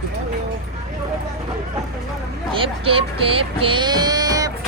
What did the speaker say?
เก็บเก็บเก็บเก็บ